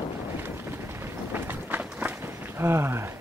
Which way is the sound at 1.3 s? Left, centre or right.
Right.